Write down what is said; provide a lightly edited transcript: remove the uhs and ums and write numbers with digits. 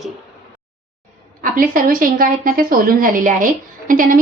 आपले सर्व शेंगा आहेत ना, ते सोलून झालेले आहेत आणि त्यांना मी